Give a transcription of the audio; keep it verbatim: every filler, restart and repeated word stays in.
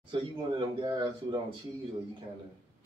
So you one of them guys who don't cheat, or you kind of?